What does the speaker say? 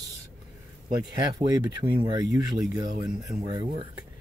Like halfway between where I usually go and where I work.